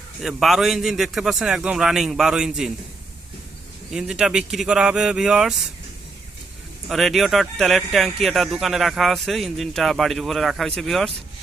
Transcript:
12 engine দেখতে পাচ্ছেন, একদম রানিং 12 ইঞ্জিন। ইঞ্জিনটা বিক্রি করা হবে ভিউয়ার্স। রেডিয়েটর, তেলের ট্যাঙ্কি এটা দোকানে রাখা আছে, ইঞ্জিনটা বাড়ির উপরে রাখা হয়েছে ভিউয়ার্স।